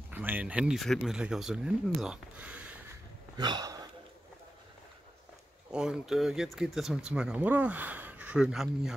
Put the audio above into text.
Mein Handy fällt mir gleich aus den Händen. So. Ja. Und jetzt geht es erstmal zu meiner Mutter. Schön Hammi.